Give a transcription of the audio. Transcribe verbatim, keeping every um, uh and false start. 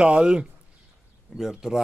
Wird.